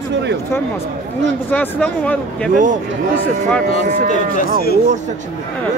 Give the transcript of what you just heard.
Soruyor. Utanmaz. Bunun buzağısı da mı var? Gebe Yok, yok. Kısır, pardon, kısır. Ha, o ortak şimdi. Evet.